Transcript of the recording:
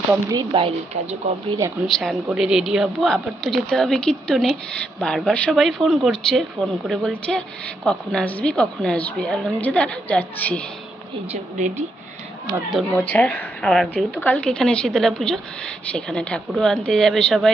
Complete, বাইরের কাজও complete. এখন স্নান করে রেডি হব, আবার তো যেতে হবে কীর্তনে। বারবার সবাই ফোন করছে, ফোন করে বলছে কখন আসবি কখন আসবি। বললাম যে দাঁড়া যাচ্ছি। এই যে রেডি, ঘরদোর মোছা। আবার যেহেতু কালকে এখানে শীতলা পুজো, সেখানে ঠাকুরও আনতে যাবে সবাই।